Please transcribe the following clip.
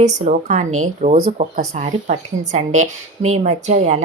శ్లోకాన్ని రోజుకొక్కసారి పఠించండి. మీ మధ్య ఎలా